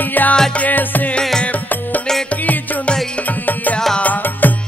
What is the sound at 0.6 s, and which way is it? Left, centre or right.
Music, left.